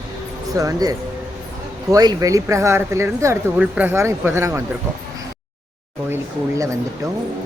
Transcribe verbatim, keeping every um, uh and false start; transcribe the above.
So வந்து கோயில் வெளிப்பிரகாரத்திலிருந்து அடுத்து உள்பிரகாரம் இப்போ தான் நாங்கள் வந்திருக்கோம். கோயிலுக்கு உள்ளே வந்துட்டோம்.